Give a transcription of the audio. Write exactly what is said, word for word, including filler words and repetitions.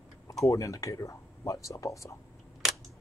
Record indicator lights up also.